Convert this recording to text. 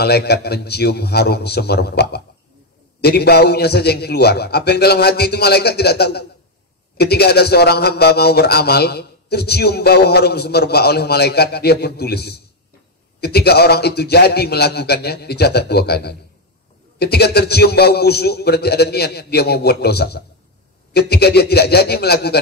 Malaikat mencium harum semerbak. Jadi baunya saja yang keluar. Apa yang dalam hati itu malaikat tidak tahu. Ketika ada seorang hamba mau beramal, tercium bau harum semerbak oleh malaikat, dia pun tulis. Ketika orang itu jadi melakukannya, dicatat dua kali. Ketika tercium bau busuk, berarti ada niat dia mau buat dosa. Ketika dia tidak jadi melakukan